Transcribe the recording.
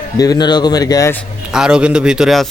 বিভিন্ন রকমের গ্যাস আরও কিন্তু ভিতরে আছে।